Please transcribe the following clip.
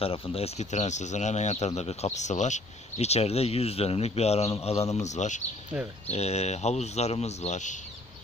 Tarafında eski tren istasyonu hemen yan tarafında bir kapısı var. İçeride 100 dönümlük bir alanımız var. Evet. Havuzlarımız var.